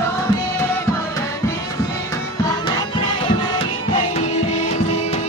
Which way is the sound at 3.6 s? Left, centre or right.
Centre.